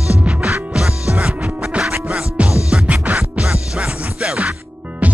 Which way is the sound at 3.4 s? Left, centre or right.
Centre.